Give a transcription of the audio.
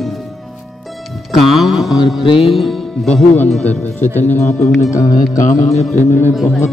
काम और प्रेम बहु अंतर। चैतन्य महाप्रभु ने कहा है काम में प्रेम में बहुत।